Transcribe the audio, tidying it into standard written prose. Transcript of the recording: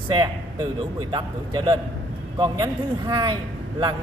Xe từ đủ 18 tuổi trở lên. Còn nhánh thứ hai là.